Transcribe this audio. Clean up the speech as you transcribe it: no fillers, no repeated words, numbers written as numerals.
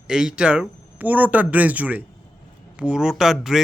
এইটার পুরোটা ড্রেস জুড়ে, পুরোটা ড্রেস।